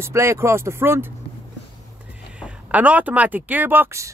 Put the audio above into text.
Display across the front, an automatic gearbox.